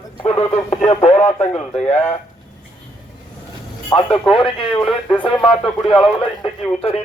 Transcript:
கொண்டிருக்கக்கூடிய போராட்டங்களுடைய அந்த கோரிக்கைகளை திசை மாற்றக்கூடிய அளவுல இன்றைக்கு உச்ச.